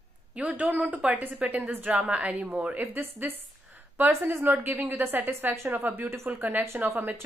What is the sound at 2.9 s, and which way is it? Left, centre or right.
A woman's voice, right.